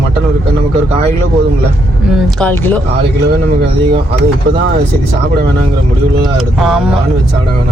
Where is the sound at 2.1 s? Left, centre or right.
Centre.